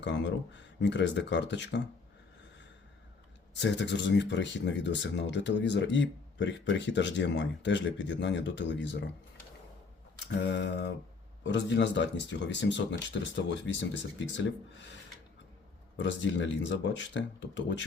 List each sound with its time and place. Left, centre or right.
0.0 s speech: left
3.5 s speech: left
10.4 s speech: left
16.0 s speech: left